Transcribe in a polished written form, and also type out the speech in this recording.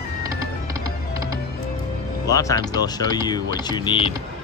A lot of times they'll show you what you need.